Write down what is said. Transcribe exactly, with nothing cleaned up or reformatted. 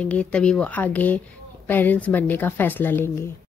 तभी वो आगे पेरेंट्स बनने का फैसला लेंगे।